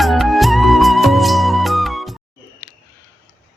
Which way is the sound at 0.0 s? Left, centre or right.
Centre.